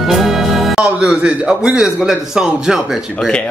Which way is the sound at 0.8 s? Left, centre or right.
Centre.